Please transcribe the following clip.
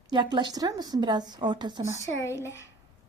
Yaklaştırır mısın biraz ortasına? Şöyle.